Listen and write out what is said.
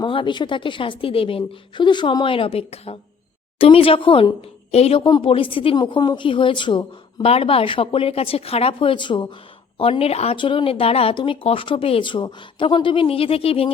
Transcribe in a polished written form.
মহাবিশ্ব তাকে শাস্তি দেবেন, শুধু সময়ের অপেক্ষা। তুমি যখন এই রকম পরিস্থিতির মুখোমুখি হয়েছো, বারবার সকলের কাছে খারাপ হয়েছো, অন্যের আচরণের দ্বারা তুমি কষ্ট পেয়েছো, তখন তুমি নিজে থেকেই ভেঙে।